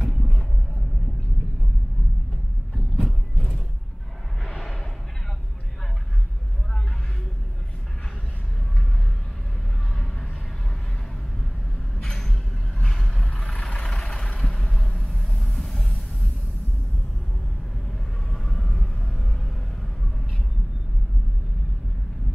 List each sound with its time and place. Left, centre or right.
0.0 s vehicle: centre
2.7 s vehicle: centre
4.4 s a sound: centre
12.0 s a sound: centre
12.8 s vehicle: centre
13.5 s vehicle: left
15.1 s vehicle: centre
18.3 s vehicle: centre